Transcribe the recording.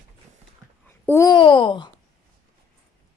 Oo.